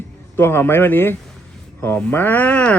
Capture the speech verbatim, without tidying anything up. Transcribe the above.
ตัวหอมไหมวันนี้ หอมมาก